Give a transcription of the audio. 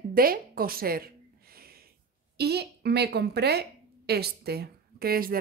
De coser. Y me compré este, que es de